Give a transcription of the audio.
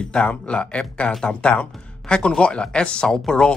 8 là FK88 hay còn gọi là S6 Pro.